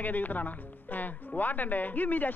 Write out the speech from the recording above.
దిగుతున్నాను. What అండి? Give me the.